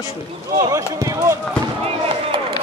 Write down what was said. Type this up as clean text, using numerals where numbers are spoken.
Nu, roșu Ion!